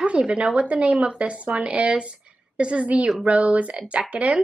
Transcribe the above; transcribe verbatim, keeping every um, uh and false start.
I don't even know what the name of this one is. This is the Rose Decadence.